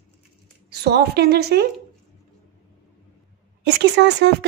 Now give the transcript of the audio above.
Soft अंदर से। इसके साथ सर्व।